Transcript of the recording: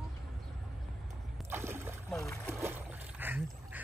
មើល។